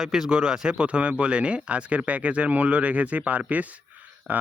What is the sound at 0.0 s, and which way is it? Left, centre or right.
Speech, centre.